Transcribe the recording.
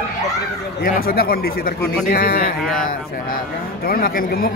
Ya maksudnya kondisi terkininya, Kondisi sehat. Iya sehat. Cuman makin gemuk.